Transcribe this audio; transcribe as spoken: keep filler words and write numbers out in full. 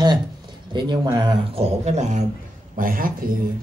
Thế nhưng mà khổ cái là bài hát thì.